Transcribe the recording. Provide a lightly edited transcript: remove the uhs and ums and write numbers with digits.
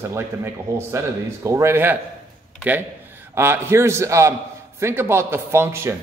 I'd like to make a whole set of these. Go right ahead, okay? Think about the function.